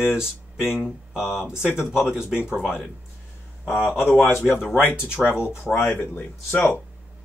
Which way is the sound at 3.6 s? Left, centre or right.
Left.